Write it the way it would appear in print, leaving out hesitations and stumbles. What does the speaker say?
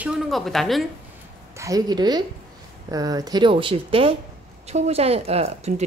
키우는 것보다는 다육이를 데려오실 때 초보자 분들이.